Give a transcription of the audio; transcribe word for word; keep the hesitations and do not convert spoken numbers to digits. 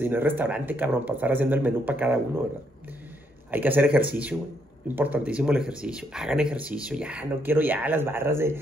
Si no es restaurante, cabrón, para estar haciendo el menú para cada uno, ¿verdad? Hay que hacer ejercicio, güey. Importantísimo el ejercicio. Hagan ejercicio, ya, no quiero ya las barras de...